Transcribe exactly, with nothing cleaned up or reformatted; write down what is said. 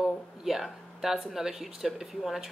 Yeah, that's another huge tip if you want to